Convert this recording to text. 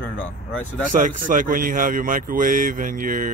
Turn it off. All right, so that's it's like when you have your microwave and your